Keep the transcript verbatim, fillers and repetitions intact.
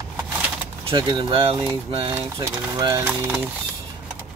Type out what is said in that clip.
Checkers and Rally's, man. Checkers and Rally's.